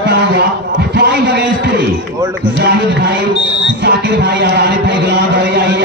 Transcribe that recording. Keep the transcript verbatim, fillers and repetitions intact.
Five against three. Zahid भाई, जाकिर भाई और आरिफ भाई गुलाम भाई आइए।